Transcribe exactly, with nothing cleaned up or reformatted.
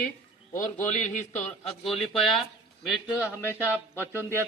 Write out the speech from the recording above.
Or गोली हिस्तोर, अद गोली पया मेट हमेशा बच्चों दिया।